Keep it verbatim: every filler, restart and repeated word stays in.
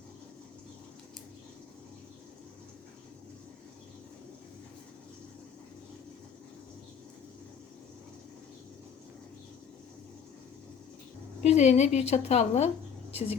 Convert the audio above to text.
Üzerine bir çatalla çizik.